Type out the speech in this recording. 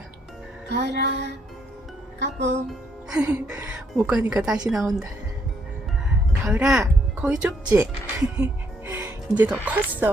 가을아, 까꿍. 못 가니까 다시 나온다. 가을아, 거기 좁지? 이제 더 컸어.